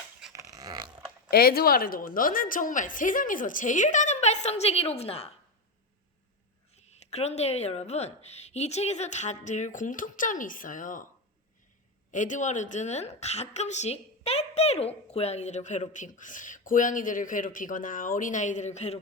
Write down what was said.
에드와르도, 너는 정말 세상에서 제일 가는 말썽쟁이로구나. 그런데요, 여러분, 이 책에서 다들 공통점이 있어요. 에드와르드는 가끔씩 때때로 고양이들을 괴롭히거나 어린아이들을